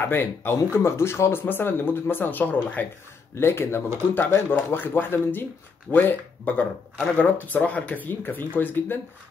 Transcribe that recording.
تعبان، أو ممكن ما اخدوش خالص مثلا لمدة مثلا شهر ولا حاجة، لكن لما بكون تعبان بروح واخد واحدة من دي وبجرب. أنا جربت بصراحة الكافيين، كافيين كويس جدا.